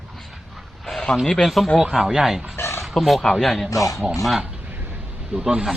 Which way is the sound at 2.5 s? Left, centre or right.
Left.